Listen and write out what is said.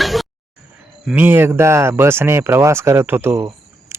मी एकदा बसने प्रवास करत होतो.